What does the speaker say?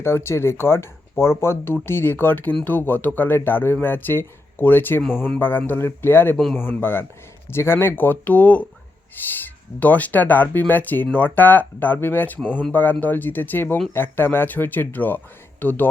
এটা হচ্ছে রেকর্ড। পরপর দুটি রেকর্ড কিন্তু গতকালের ডার্বি ম্যাচে করেছে মোহনবাগান দলের প্লেয়ার এবং মোহনবাগান, যেখানে গত 10টা ডার্বি ম্যাচে 9টা ডার্বি ম্যাচ মোহনবাগান দল জিতেছে এবং একটা ম্যাচ হয়েছে ড্র। তো।